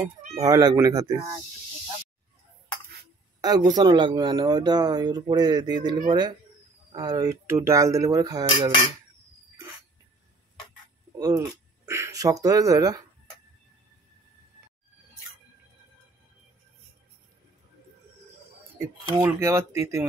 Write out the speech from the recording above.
ভালো লাগবে না খাতে। আর গোছানো লাগবে না, ওইটা ওর উপরে দিয়ে দিলে পরে আর একটু ডাল দিলে পরে খাওয়া যাবে না। ওর শক্ত হয়ে যায় এটা। এই ফুলকে আবার তিতে।